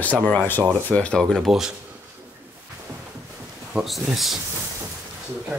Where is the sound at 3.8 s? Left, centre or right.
Centre.